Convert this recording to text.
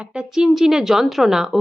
একটা চিনচিনে যন্ত্রণা।